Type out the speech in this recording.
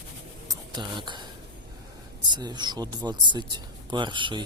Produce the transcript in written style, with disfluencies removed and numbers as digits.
Так, це що 21.